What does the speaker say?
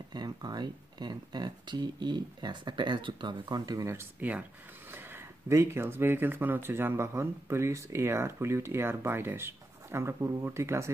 MINATES, একটা S যুক্ত হবে, কন্টামিনেটস air. Vehicles, vehicles মানে হচ্ছে যানবাহন। Pollute air by dash. আমরা পূর্ববর্তী ক্লাসে।